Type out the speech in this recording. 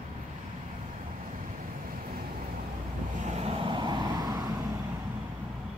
(no speech)